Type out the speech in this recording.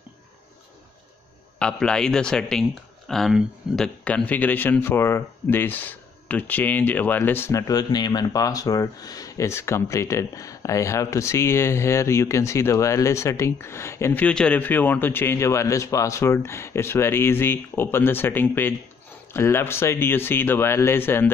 Apply the setting, and the configuration for this to change a wireless network name and password is completed. I have to see here, you can see the wireless setting. In future, if you want to change a wireless password, it's very easy. Open the setting page. Left side you see the wireless and